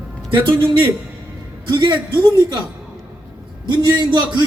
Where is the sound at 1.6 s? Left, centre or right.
Right.